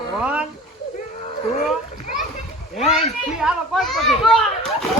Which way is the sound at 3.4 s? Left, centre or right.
Centre.